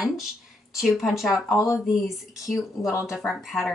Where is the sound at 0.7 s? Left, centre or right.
Centre.